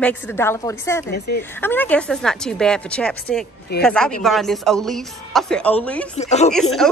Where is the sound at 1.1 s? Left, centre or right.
Left.